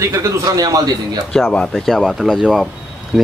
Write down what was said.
करके दूसरा नया माल दे देंगे आप। क्या बात है, क्या बात है, लाजवाब।